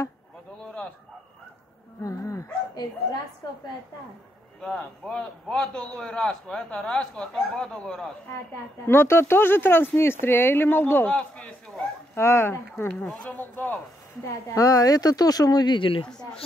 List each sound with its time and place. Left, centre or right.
2.0 s dog: left
2.7 s a woman's voice: left
4.6 s a man's voice: centre
8.8 s speech: left
11.1 s a man's voice: centre
12.2 s speech: left
13.1 s speech: centre
14.5 s speech: left
16.1 s a man's voice: centre